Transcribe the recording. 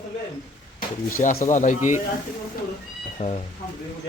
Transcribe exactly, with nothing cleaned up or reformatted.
तर विषय असा झाला आहे की हां.